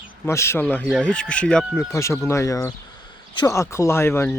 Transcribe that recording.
Maşallah ya, hiçbir şey yapmıyor paşa buna ya. Çok akıllı hayvan.